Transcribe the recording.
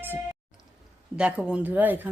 দেখো বন্ধুরা, এখানে।